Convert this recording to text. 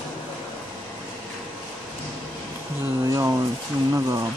就是要用那个。